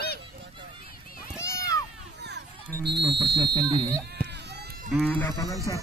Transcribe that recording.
Mempersiapkan diri di lapangan.